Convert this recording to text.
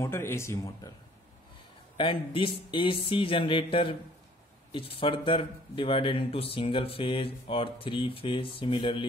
Motor, AC motor. And this AC generator is further divided into single phase or three phase. Similarly,